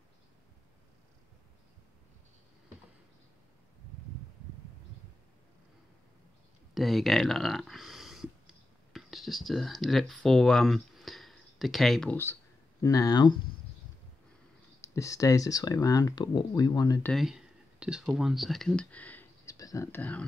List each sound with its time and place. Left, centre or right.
6.7 s speech: centre
14.8 s speech: centre
17.1 s speech: centre